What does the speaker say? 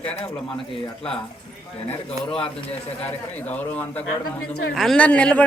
కానీ ఇప్పుడు మనకి అట్లా అనేది గౌరవార్థం చేసే కార్యక్రమం. ఈ గౌరవం అంతా కూడా ముందు ముందు అందరు నిలబడి.